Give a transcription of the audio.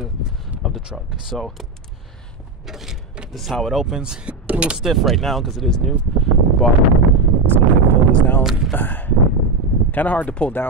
Of the truck. So this is how it opens. A little stiff right now because it is new, but let's go ahead and pull this down. Kind of hard to pull down.